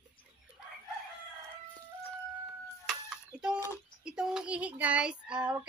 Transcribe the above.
Itong ihi guys, wag